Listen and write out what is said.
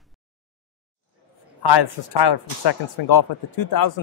Hi, this is Tyler from Second Swing Golf with the